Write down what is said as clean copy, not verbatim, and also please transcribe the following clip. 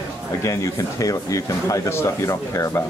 Again, you can hide the stuff you don't care about.